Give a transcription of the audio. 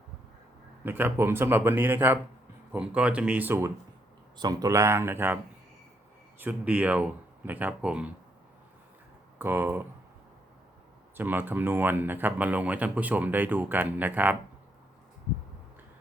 นะครับผมสำหรับวันนี้นะครับ ผมก็จะมีสูตร 2 ตัวล่างนะครับ ชุดเดียวนะครับผม ก็ จะมาคำนวณนะครับมาลงให้ท่านผู้ชมได้ดูกันนะครับ